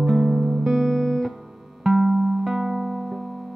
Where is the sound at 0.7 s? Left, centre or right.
Centre.